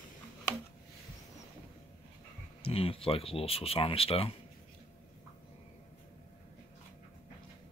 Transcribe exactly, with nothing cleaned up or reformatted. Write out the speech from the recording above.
Yeah, it's like a little Swiss Army style.